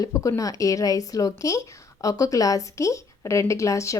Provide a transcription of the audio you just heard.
కలుపుకున్న ఈ రైస్లోకి ఒక గ్లాస్కి 2 గ్లాస్.